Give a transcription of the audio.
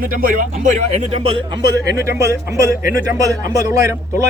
850 രൂപ, 50 രൂപ, 850, 50, 850, 50, 850, 50, 900.